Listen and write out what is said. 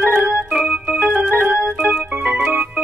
(no speech)